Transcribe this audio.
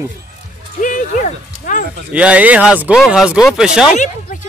E aí, rasgou? Rasgou o peixão?